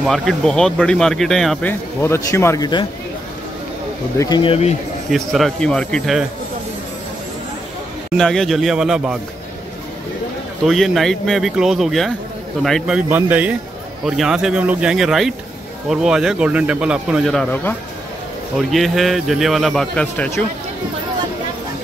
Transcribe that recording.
Market बहुत बड़ी market है यहाँ पे, बहुत अच्छी मार्केट है। तो देखेंगे अभी किस तरह की मार्केट है। सामने आ गया जलियांवाला बाग। तो ये नाइट में अभी क्लोज हो गया है, तो नाइट में अभी बंद है ये। और यहाँ से अभी हम लोग जाएंगे राइट और वो आ जाएगा गोल्डन टेम्पल, आपको नज़र आ रहा होगा। और ये है जलियांवाला बाग का स्टैचू।